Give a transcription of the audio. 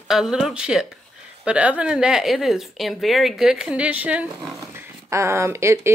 A little chip. But other than that, it is in very good condition. It